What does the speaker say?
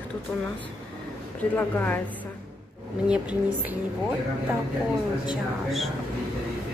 Тут у нас предлагается. Мне принесли вот такую чашку.